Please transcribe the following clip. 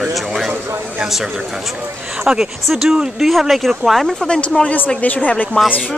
Join and serve their country. Okay, so do you have like a requirement for the entomologists, like they should have like master's?